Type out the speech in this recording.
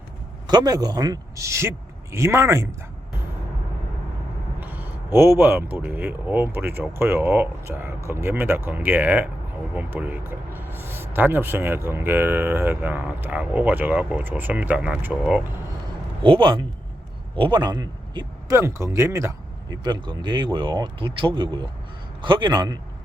금액은 12만원입니다. 5번 뿌리, 5번 뿌리 좋고요. 자, 건개입니다. 건개. 5번 뿌리 단엽성의 건개를 해야 되나 딱 오가져 갖고 좋습니다. 난초. 5번은 입병 건개입니다. 입병 건개이고요. 두 촉이고요. 크기는